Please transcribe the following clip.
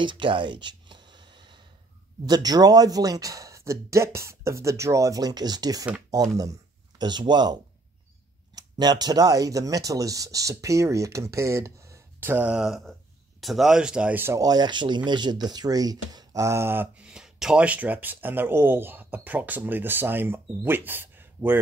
Gauge. The drive link, the depth of the drive link is different on them as well. Now today, the metal is superior compared to those days. So I actually measured the three tie straps and they're all approximately the same width.